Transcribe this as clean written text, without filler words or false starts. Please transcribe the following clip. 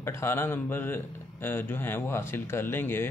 18 number जो हैं वो हासिल कर लेंगे।